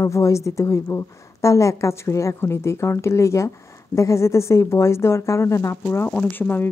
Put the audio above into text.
Voice দিতে হইব। তাহলে এক কাজ করি, এখনই দিই, কারণ কি লেগা দেখা যাইতেছে এই ভয়েস দেওয়ার কারণে না পুরা অনেক সময় আমি।